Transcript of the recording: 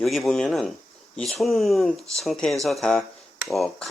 여기 보면은 이 손 상태에서 다.